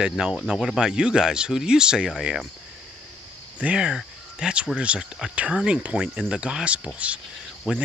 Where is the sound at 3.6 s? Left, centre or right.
Centre.